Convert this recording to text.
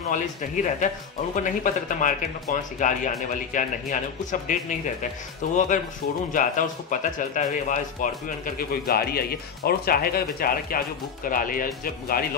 Knowledge नहीं रहता है और उनको नहीं पता रहता मार्केट में कौन सी गाड़ी आने वाली, क्या नहीं आने वाली, कुछ अपडेट नहीं रहता है। तो वो अगर शोरूम जाता है उसको पता चलता है अरे वाह स्कॉर्पियो एन करके कोई गाड़ी आई है, और वो चाहेगा बेचारा कि आज वो बुक करा ले, या जब गाड़ी।